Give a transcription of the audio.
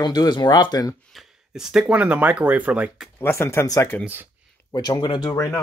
Don't do this more often, is stick one in the microwave for like less than 10 seconds, which I'm gonna do right now.